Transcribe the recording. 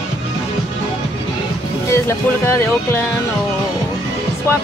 Es la pulga de Oakland o Swap.